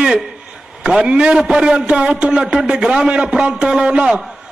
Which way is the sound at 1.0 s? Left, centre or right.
Centre.